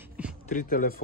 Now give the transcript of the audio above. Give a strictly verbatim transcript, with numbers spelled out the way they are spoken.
Три телефона.